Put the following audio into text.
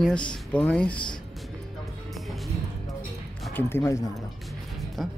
Pães. Aqui não tem mais nada, tá?